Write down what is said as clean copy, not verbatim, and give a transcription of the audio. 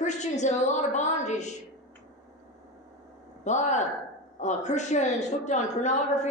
Christians in a lot of bondage. A lot of Christians hooked on pornography.